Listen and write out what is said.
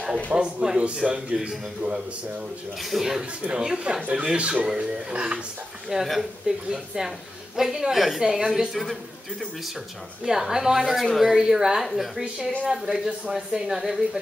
I'll probably go sun gaze and then go have a sandwich afterwards, you know, You can. Initially, at least. Yeah, big, big wheat sandwich. But you know what I'm saying, I'm just, Do the research on it. Yeah, I'm honoring where you're at and appreciating that, but I just wanna say not everybody.